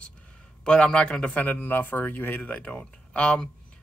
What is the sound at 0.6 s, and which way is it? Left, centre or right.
A man's voice, centre.